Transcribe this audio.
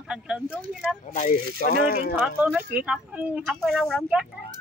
Thần tượng chú dữ lắm. Ở đây thì có đưa điện thoại cô nói chuyện không có lâu đâu chết.